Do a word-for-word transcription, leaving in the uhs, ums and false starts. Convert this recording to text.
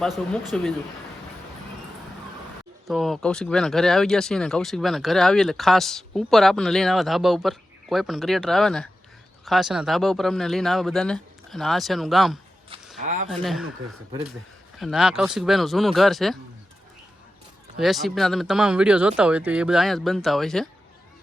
પાછું મૂકશું બીજું. તો કૌશિકભાઈના ઘરે આવી ગયા છીએ ને કૌશિકભાઈના ઘરે આવી એટલે ખાસ ઉપર આપણને લઈને આવે ધાબા ઉપર. કોઈ પણ ક્રિએટર આવે ને, ખાસ એના ધાબા ઉપર અમને લઈને આવે બધાને. અને આ છે એનું ગામ. અને અને આ કૌશિકભાઈનું જૂનું ઘર છે. રેસીપીના તમે તમામ વિડીયો જોતા હોય તો એ બધા અહીંયા જ બનતા હોય છે.